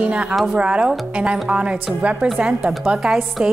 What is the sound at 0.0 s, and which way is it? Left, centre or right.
A woman's voice, centre.